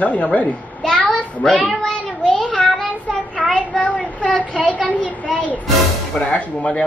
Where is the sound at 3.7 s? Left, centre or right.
Left.